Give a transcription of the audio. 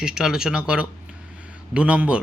বৈশিষ্ট্য আলোচনা করো। 2 নম্বর।